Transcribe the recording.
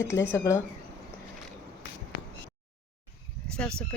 घेतलंय सगळं. साफसफाई.